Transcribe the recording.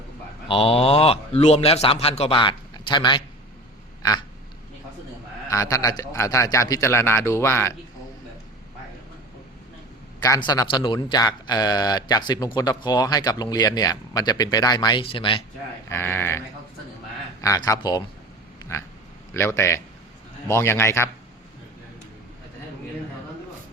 กว่าบาทมั้ง อ๋อ รวมแล้ว3,000กว่าบาท ใช่ไหมอ่ะ นี่เขาเสนอมา ท่านอาจารย์พิจารณาดูว่า ที่เขาแบบไปแล้วมัน การสนับสนุนจากสิทธิ์มงคลทับคอให้กับโรงเรียนเนี่ย มันจะเป็นไปได้ไหมใช่ไหม ใช่ อ่า ใช่ไหมเขาเสนอมา ครับผมอ่ะแล้วแต่มองยังไงครับ อาจจะให้โรงเรียน แถวนั้นด้วย